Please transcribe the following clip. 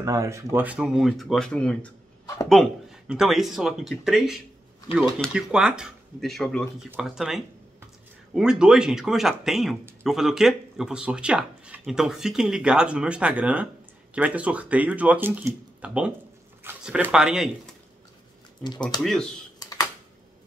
Cenários. Gosto muito, gosto muito. Bom, então esse é o Locke & Key 3 e o Locke & Key 4. Deixa eu abrir o Locke & Key 4 também. 1 e 2, gente, como eu já tenho, eu vou fazer o quê? Eu vou sortear. Então fiquem ligados no meu Instagram, que vai ter sorteio de Locke & Key, tá bom? Se preparem aí. Enquanto isso,